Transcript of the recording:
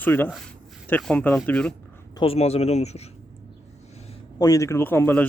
Suyla tek komponentli bir ürün. Toz malzemeden oluşur. 17 kiloluk ambalaj.